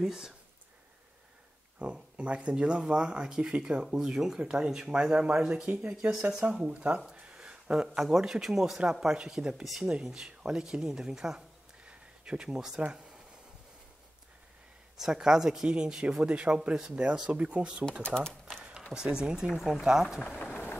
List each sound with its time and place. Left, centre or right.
0.0 s speech: centre
1.8 s speech: centre
5.9 s speech: centre
6.7 s speech: right; by 11.4 s centre
11.8 s a sound: right
15.0 s speech: centre
18.0 s speech: centre
18.9 s speech: centre
20.2 s speech: left